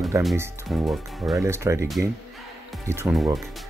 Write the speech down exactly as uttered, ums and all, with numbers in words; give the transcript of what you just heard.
That means it won't work. All right, let's try it again. It won't work.